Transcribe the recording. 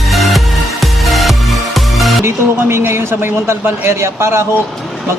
Dito ho kami ngayon sa may Montalban area para ho.